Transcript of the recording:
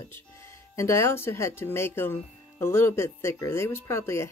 And I also had to make them a little bit thicker. They was probably a